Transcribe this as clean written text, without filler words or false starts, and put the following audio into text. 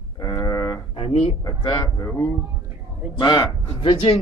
אני, אתה והוא. מה? וג'ינג'י.